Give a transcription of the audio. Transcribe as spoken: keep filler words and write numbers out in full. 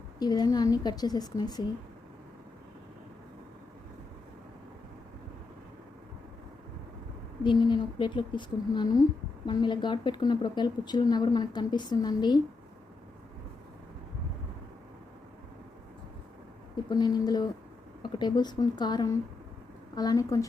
ఈ విధంగా అన్నీ కట్ చేసేసుకునేసి దీన్ని నేను ఒక ప్లేట్లోకి తీసుకుంటున్నాను. మనం ఇలా ఘాటు పెట్టుకున్నప్పుడు ఒకవేళ పుచ్చులు ఉన్నా కూడా మనకు కనిపిస్తుందండి. ఇప్పుడు నేను ఇందులో ఒక టేబుల్ స్పూన్ కారం, అలానే కొంచెం.